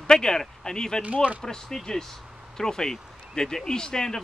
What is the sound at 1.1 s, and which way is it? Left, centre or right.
Speech, right.